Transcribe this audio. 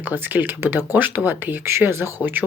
Скільки буде коштувати, якщо я захочу.